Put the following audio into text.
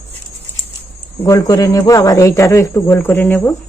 গোল করে নেব, আবার এইটারও একটু গোল করে নেব।